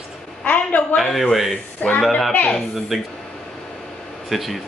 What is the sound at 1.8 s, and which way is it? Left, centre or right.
Speech, left.